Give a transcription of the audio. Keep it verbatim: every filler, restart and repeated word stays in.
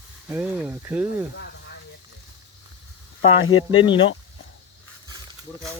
เออ คือ ปลาเห็ดได้นี่เนาะ